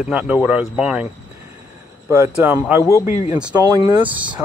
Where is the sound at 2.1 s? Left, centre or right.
Centre.